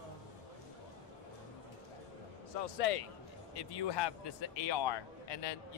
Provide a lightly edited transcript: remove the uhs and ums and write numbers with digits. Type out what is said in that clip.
So say if you have this AR and then you